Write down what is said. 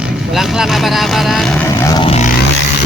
Kulang-kulang, abara-abara.